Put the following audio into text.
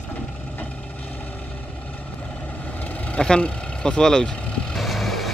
ଏଖେନ୍ ଫସବା ଲାଗୁଛେ।